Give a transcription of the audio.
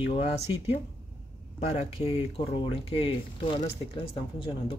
A sitio para que corroboren que todas las teclas están funcionando.